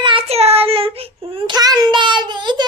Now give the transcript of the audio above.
Oğlum. Sen.